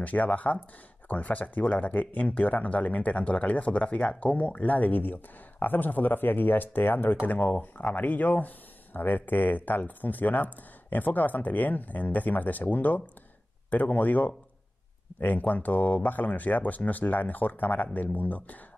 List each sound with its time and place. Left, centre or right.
0.0 s speech: left
7.2 s speech: left